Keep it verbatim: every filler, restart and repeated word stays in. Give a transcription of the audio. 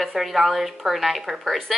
thirty dollars per night per person.